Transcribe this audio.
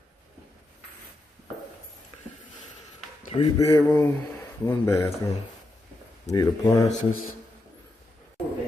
3 bedroom, 1 bathroom. Need appliances.